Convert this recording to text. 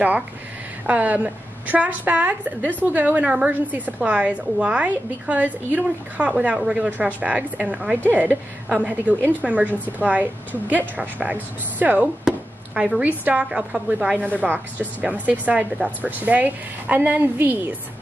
Stock. Trash bags, this will go in our emergency supplies. Why? Because you don't want to get caught without regular trash bags, and I did. I had to go into my emergency supply to get trash bags. So I've restocked. I'll probably buy another box just to be on the safe side, but that's for today. And then these.